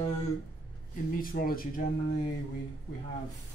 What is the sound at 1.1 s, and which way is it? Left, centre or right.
Speech, left.